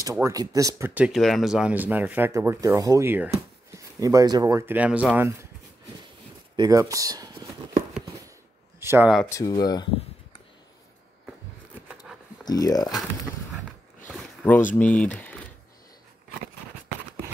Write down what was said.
To work at this particular Amazon, as a matter of fact, I worked there a whole year. Anybody who's ever worked at Amazon, big ups. Shout out to the Rosemead.